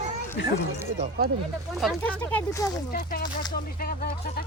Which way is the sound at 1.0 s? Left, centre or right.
Right.